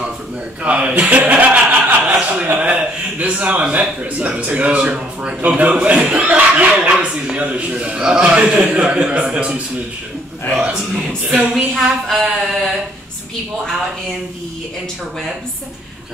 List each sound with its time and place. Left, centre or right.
0.7 s chuckle: right
2.6 s a man's voice: right
6.2 s a man's voice: right
10.5 s a man's voice: centre
11.7 s a sound: centre